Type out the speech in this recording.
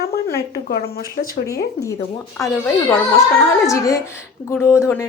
সামান্য একটু গরম মশলা ছড়িয়ে দিয়ে দেবো। আদারওয়াইজ গরম মশলা না হলে জিরে গুঁড়ো, ধনে।